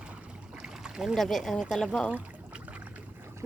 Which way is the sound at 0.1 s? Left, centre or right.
Centre.